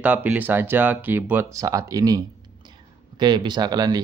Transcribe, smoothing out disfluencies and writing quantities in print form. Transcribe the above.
Kita pilih saja keyboard saat ini. Oke, bisa kalian lihat.